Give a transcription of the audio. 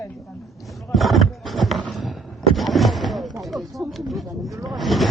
청춘보다는.